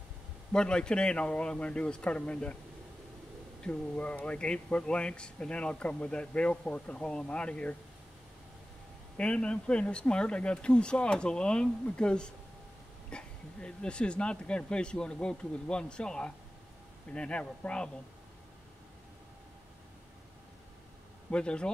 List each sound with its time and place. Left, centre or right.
0.5 s speech: centre
3.6 s speech: left
9.1 s speech: left
21.3 s speech: left